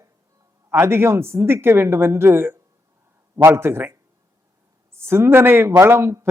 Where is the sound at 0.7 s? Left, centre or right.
Right.